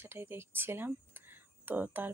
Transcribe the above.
সেটাই দেখছিলাম। তো তার।